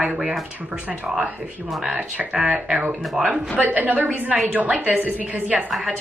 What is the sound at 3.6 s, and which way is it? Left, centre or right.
A woman's voice, right.